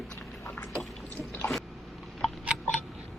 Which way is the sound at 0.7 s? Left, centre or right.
Centre.